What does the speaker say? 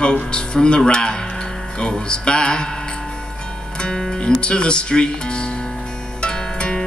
Coat from the rack goes back into the street.